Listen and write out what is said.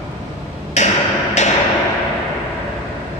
(no speech)